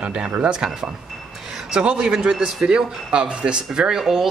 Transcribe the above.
Damper. That's kind of fun. So hopefully you've enjoyed this video of this very old